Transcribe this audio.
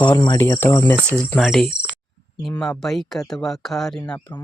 ಕಾಲ್ ಮಾಡಿ ಅಥವಾ ಮೆಸೇಜ್ ಮಾಡಿ. ನಿಮ್ಮ ಬೈಕ್ ಅಥವಾ ಕಾರಿನ.